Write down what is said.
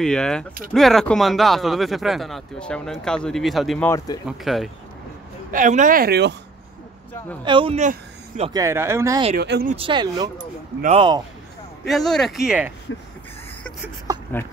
Eh. Lui è raccomandato, dovete prendere. Aspetta un attimo, c'è un caso di vita o di morte. Ok. È un aereo. È un... No, che era? È un aereo? È un uccello? No. E allora chi è? Ecco.